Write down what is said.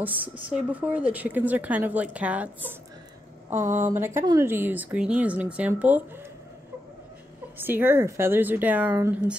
Say before that chickens are kind of like cats. And I kind of wanted to use Greenie as an example. See her feathers are down and